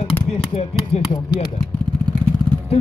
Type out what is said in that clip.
251.